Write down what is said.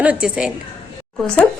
వచ్చేసేయండి. కోసం.